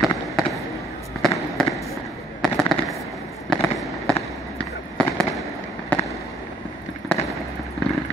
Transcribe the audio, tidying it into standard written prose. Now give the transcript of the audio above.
(no speech)